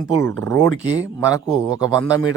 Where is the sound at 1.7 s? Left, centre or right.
Centre.